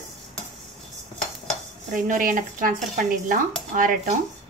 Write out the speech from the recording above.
ஒரு இன்னொரு எண்ணத்துக்கு ட்ரான்ஸ்ஃபர் பண்ணிடலாம், ஆறட்டும்.